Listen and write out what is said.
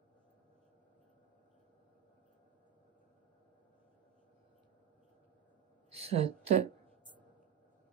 7.